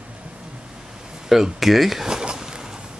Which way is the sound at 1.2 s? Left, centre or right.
Centre.